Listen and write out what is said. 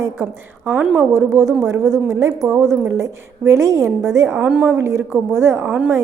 மயக்கம். ஆன்மா ஒருபோதும் வருவதும் இல்லை, போவதும் இல்லை. வெளி என்பது ஆன்மாவில் இருக்கும்போது ஆன்மா.